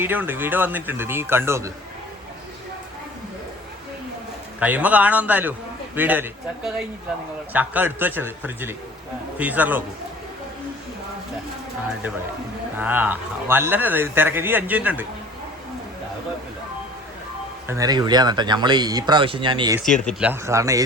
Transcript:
Video ഉണ്ട്, video വന്നിട്ടുണ്ട്, നീ കണ്ടു നോക്ക്. കഴിയുമ്പോ കാണും എന്തായാലും വീഡിയോയില്. ചക്ക കഴിഞ്ഞിട്ടില്ല നിങ്ങൾ? ചക്ക എടുത്തു വെച്ചത് ഫ്രിഡ്ജില്, ഫ്രീസറിൽ വെക്കും. അടിപൊളി. ആ വല്ല തിരക്ക്, 5 മിനിറ്റ് ഉണ്ട്. അത് കുഴപ്പമില്ല. നേരെ ഇവിടെയാണ് കേട്ടോ. നമ്മൾ ഈ പ്രാവശ്യം ഞാൻ AC എടുത്തിട്ടില്ല, കാരണം.